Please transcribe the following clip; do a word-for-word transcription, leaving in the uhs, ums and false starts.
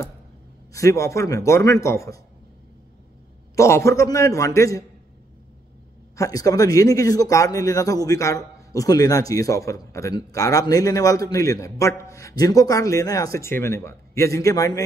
सिर्फ ऑफर में, गवर्नमेंट का ऑफर। तो ऑफर का अपना एडवांटेज है। हाँ, इसका मतलब ये नहीं कि जिसको कार नहीं लेना था वो भी कार उसको लेना चाहिए इस ऑफर में। अरे कार आप नहीं लेने वाले तो नहीं लेना है, बट जिनको कार लेना है आज से छह महीने बाद, या जिनके माइंड में।